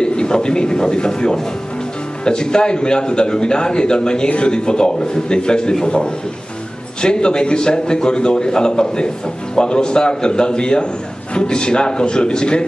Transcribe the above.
I propri miti, i propri campioni. La città è illuminata dalle luminarie e dal magnesio dei fotografi, dei flash dei fotografi. 127 corridori alla partenza. Quando lo starter dà il via, tutti si inarcano sulle biciclette.